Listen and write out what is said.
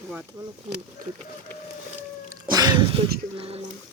Воно кому потрібно. Листочків мало, мама.